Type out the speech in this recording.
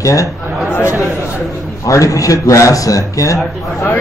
क्या है? Artificial grass है। क्या है?